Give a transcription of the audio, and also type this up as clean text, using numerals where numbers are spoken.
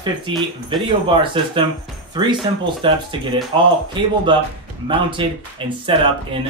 50 video bar system. Three simple steps to get it all cabled up, mounted, and set up in